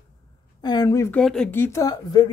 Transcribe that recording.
And we've got a Gita, very